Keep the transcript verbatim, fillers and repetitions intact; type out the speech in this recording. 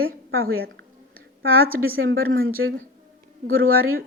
पाहूयात. पाच डिसेंबर म्हणजे गुरुवारी.